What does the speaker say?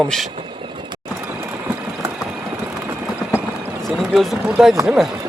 Senin gözlük buradaydı değil mi?